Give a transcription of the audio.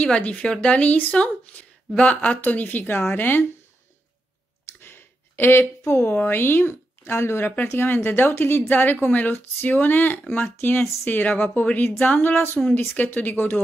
Di Fiordaliso va a tonificare e poi allora praticamente da utilizzare come lozione mattina e sera, vaporizzandola su un dischetto di cotone.